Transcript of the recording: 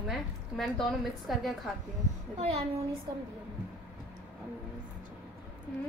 मैं तो मैंने दोनों मिक्स करके खाती हूँ। और यार मेयोनीज कम दिया।